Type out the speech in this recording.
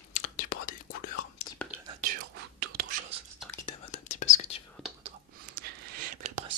Tu pourras des couleurs un petit peu de la nature ou d'autres choses, c'est toi qui t'inventes un petit peu ce que tu veux autour de toi. Mais le principe.